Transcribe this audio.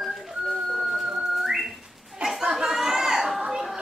はい、ストップ。